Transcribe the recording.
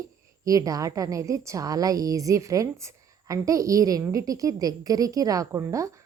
ఈ డాట్ అనేది చాలా ఈజీ ఫ్రెండ్స్. అంటే ఈ రెండిటికి దగ్గరికి రాకుండా.